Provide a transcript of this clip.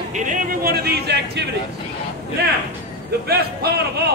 In every one of these activities. Now, the best part of all.